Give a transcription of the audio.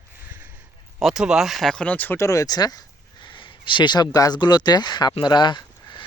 অথবা এখনও ছোট রয়েছে, সেসব গাছগুলোতে আপনারা